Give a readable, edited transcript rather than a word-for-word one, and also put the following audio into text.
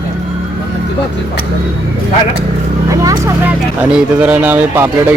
आणि इथे जरा ना आम्ही पापलेट.